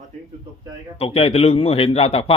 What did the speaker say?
มาถึงจุดตกใจครับ ตกใจตะลึงเมื่อเห็นราวตากผ้า